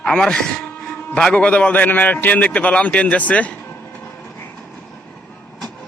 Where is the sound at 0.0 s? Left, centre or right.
Centre.